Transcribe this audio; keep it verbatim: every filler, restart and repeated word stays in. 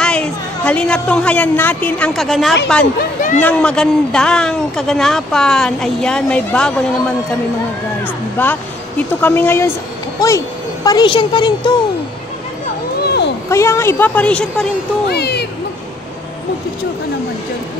Guys, halina tunghayan natin ang kaganapan ng magandang kaganapan. Ayan, may bago na naman kami mga guys, di ba? Dito kami ngayon sa... Uy, Parisian pa rin to. Oo. Kaya nga iba, Parisian pa rin to. Uy, mag, mag-picture ka naman dyan.